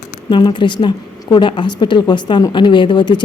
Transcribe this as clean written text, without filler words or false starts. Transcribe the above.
నాన్న కృష్ణ కూడా హాస్పిటల్కి వస్తాను అని వేదవతి.